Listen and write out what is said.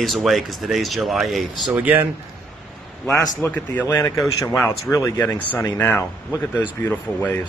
Away because today's July 8th. So again, last look at the Atlantic Ocean. Wow, it's really getting sunny now. Look at those beautiful waves.